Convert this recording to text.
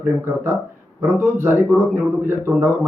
प्रेम करतात, परंतु जाणीवपूर्वक निवडणुकीच्या तोंडावर.